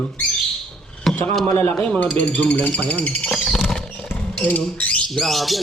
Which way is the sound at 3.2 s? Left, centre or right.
Left.